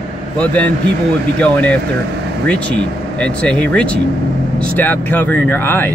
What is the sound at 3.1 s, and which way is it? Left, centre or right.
Speech, centre.